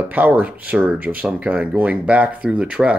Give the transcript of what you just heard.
power surge of some kind going back through the track.